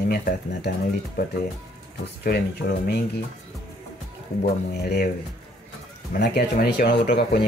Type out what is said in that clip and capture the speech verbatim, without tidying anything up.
Mia thelathini na tano ili tupate, tusichore michoro mingi, kikubwa muelewe. Maanake kinachomaanisha unapotoka kwenye.